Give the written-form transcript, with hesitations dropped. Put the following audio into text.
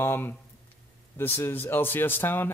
This is LCS Town.